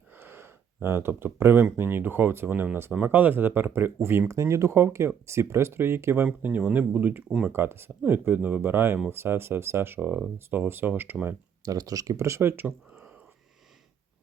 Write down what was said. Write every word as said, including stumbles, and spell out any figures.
Е, Тобто при вимкненій духовці вони у нас вимикалися, тепер при увімкненні духовки всі пристрої, які вимкнені, вони будуть умикатися. Ну, відповідно, вибираємо все, все, все, що з того всього, що ми. Зараз трошки пришвидшу.